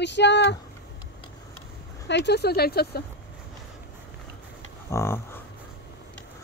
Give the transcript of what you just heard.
Good shot. 잘 쳤어, 잘 쳤어. 아.